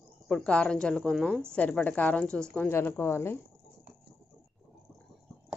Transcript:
ఇప్పుడు కారం చల్లుకుందాం. సరిపడ కారం చూసుకొని చల్లుకోవాలి.